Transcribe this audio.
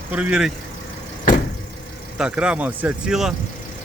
Провірить. Так, рама вся ціла.